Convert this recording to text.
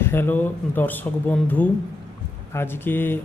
Hello দর্শক বন্ধু, আজকে।